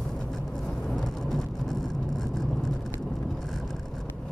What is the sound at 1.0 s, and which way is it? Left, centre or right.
Vehicle, centre.